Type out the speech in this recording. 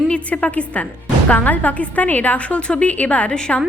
নিচ্ছে পাকিস্তান। কাঙাল পাকিস্তানের আসল ছবি এবার সামনে।